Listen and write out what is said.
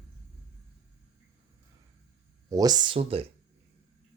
Ось сюди.